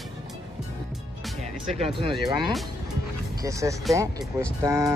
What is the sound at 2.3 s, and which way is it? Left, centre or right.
Speech, centre.